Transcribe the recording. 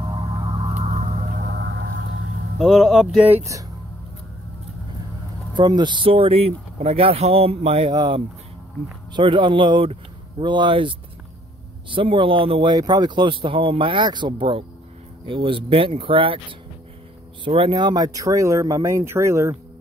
A little update from the sortie. When I got home, my started to unload, realized somewhere along the way, probably close to home, my axle broke. It was bent and cracked. So right now my trailer, my main trailer,